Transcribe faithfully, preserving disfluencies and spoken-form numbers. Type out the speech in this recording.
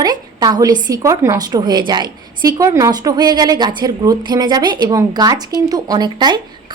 তাহলে শিকড় নষ্ট হয়ে যায়। শিকড় নষ্ট হয়ে গেলে গাছের গ্রোথ থেমে যাবে এবং গাছ কিন্তু অনেকটাই।